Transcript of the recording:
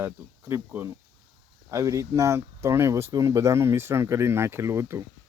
હતું ક્રિપકોનું. આવી રીતના ત્રણેય વસ્તુનું બધાનું મિશ્રણ કરી નાખેલું હતું.